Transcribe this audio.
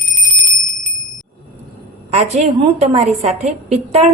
આજે હું તમારી સાથે પિત્તળ.